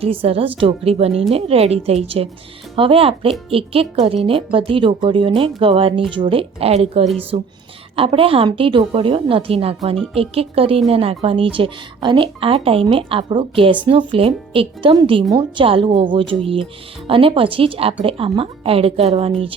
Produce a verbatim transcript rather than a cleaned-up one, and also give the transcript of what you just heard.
એટલી સરસ ઢોકળી બનીને રેડી થઈ છે. હવે આપણે એક એક કરીને બધી ઢોકળીઓને ગવારની જોડે એડ કરીશું. આપણે હામટી ઢોકળીઓ નથી નાખવાની, એક એક કરીને નાખવાની છે અને આ ટાઈમે આપણો ગેસનો ફ્લેમ એકદમ ધીમો ચાલુ હોવો જોઈએ અને પછી જ આપણે આમાં એડ કરવાની છે.